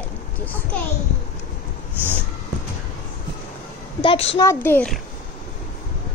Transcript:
This. Okay. That's not there.